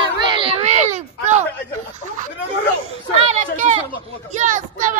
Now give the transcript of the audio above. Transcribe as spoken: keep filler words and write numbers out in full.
Really, really flow. No, no, no, no. I don't care. Look, look, You're stop.